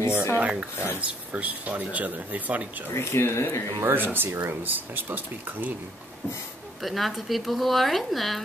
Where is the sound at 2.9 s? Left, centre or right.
Left.